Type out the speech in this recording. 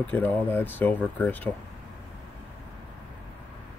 Look at all that silver crystal.